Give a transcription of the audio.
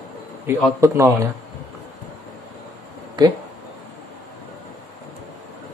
Di output 0 ya. Oke.